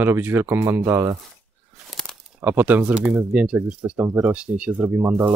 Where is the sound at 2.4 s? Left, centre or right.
Right.